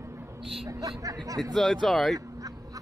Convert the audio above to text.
It's all right.